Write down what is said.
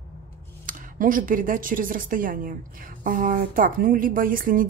Может передать через расстояние. Так, ну, либо если не